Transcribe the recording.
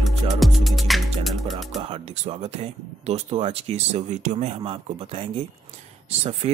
उपचार और सुखी जीवन चैनल पर आपका हार्दिक स्वागत है। दोस्तों, आज की इस वीडियो में हम आपको बताएंगे सफ़ेद।